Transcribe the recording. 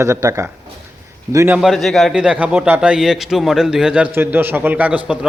হাজার টাকা। 2 নম্বরে যে গাড়িটি দেখাবো, tata EX2, model 2014, সকল কাগজপত্র।